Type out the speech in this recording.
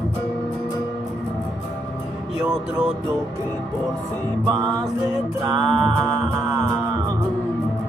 Y otro toque por si vas detrás.